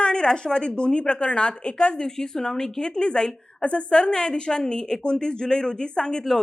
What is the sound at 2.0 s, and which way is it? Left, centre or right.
A woman's voice, left.